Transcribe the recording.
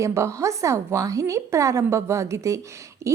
ಎಂಬ ಹೊಸ ವಾಹಿನಿ ಪ್ರಾರಂಭವಾಗಿದೆ. ಈ